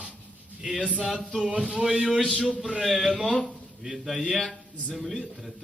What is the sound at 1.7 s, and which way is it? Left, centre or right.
A man's voice, centre.